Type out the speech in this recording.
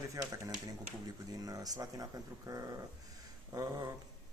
De fiecare dată când ne întâlnim cu publicul din Slatina, pentru că